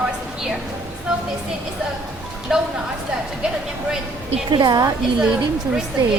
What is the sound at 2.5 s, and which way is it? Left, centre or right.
Speech, centre.